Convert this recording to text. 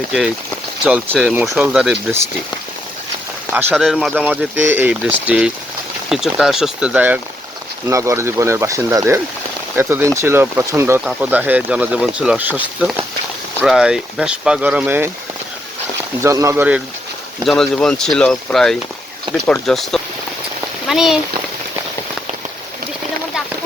থেকে চলছে মুষলধারে বৃষ্টি। আষাঢ়ের মাঝামাঝিতে এই বৃষ্টি কিছুটা স্বস্তিদায়ক নগর জীবনের বাসিন্দাদের। এতদিন ছিল প্রচণ্ড তাপদাহে জনজীবন ছিল অস্বস্ত, প্রায় ভেসপা গরমে নগরের জনজীবন ছিল প্রায় বিপর্যস্ত। মানে বৃষ্টির মধ্যে।